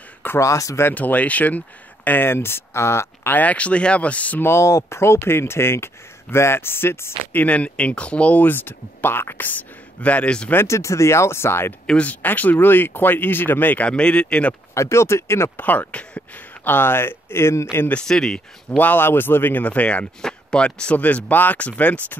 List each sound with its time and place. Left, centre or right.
0.4 s speech: left
0.9 s speech: left
3.3 s speech: left
4.4 s speech: left
7.3 s speech: left
10.7 s speech: left
11.8 s speech: centre
13.8 s speech: centre
14.7 s speech: left
15.6 s speech: left
18.0 s speech: centre
18.8 s speech: left
19.6 s speech: left
20.2 s speech: centre